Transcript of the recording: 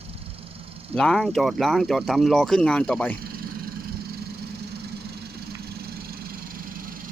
ล้างจอดล้างจอดทำรอขึ้นงานต่อไป